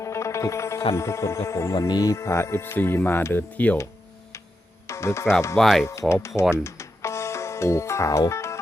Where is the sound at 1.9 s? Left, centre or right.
Left.